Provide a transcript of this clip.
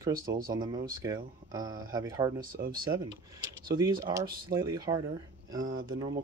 Crystals on the Mohs scale have a hardness of 7. So these are slightly harder than normal.